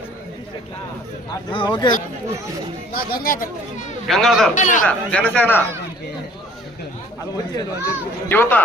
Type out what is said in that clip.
Okay. Gangadhar, Janasena యువత.